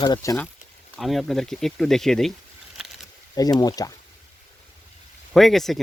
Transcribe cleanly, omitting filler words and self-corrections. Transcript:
যাচ্ছে না, আমি আপনাদেরকে একটু দেখিয়ে দিই। এই যে মোচা হয়ে গেছে।